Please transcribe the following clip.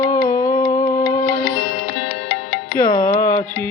যা।